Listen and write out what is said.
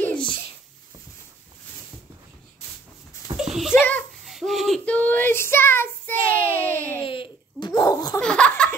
Punctul 6.